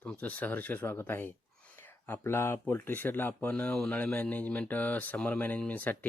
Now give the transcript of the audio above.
तुमचं सहर्ष स्वागत आहे. आपला पोल्ट्री शेडला आपण उन्हाळी मॅनेजमेंट, समर मॅनेजमेंटसाठी.